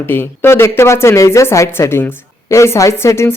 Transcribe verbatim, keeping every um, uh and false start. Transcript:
তো দেখতে পাচ্ছেন এই যে সাইট সেটিংস, এই সাইট সেটিংস।